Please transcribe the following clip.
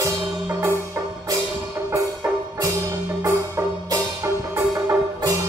(no speech)